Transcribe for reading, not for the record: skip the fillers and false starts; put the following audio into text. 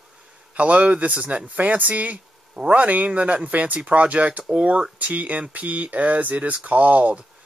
Hello, this is Nutnfancy, running the Nutnfancy Project, or TNP as it is called.